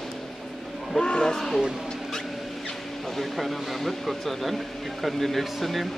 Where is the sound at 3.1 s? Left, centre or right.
Centre.